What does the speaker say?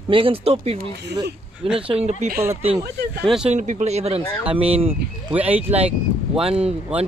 Megan, stop it. We're not showing the people a thing. We're not showing the people the evidence. I mean, we ate like one.